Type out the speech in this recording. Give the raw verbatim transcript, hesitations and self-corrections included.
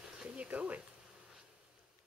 Where are you going?